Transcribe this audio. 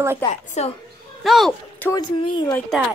Like that. So, no, towards me like that.